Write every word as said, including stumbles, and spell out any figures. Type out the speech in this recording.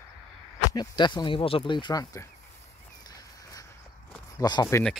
Yep, definitely was a blue tractor. The hop in the